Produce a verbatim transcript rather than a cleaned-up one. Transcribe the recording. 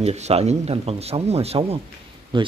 Sợ những thành phần sống mà xấu không? Người.